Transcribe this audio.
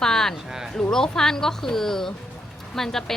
ฟ่าน ใช่ หรูโร่ฟ่านก็คือ มันจะเป็น